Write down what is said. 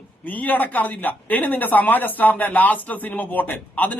നീ അടക്കറിഞ്ഞില്ല. ഇനി നിന്റെ സമാജ സ്റ്റാറിന്റെ ലാസ്റ്റ് സിനിമ പോട്ടെ, അതിന്.